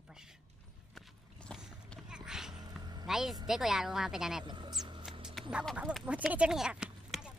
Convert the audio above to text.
Guys देखो यार, वो वहाँ पे जाना है अपने को। भागो भागो, बहुत सीढ़ी चढ़नी है यार।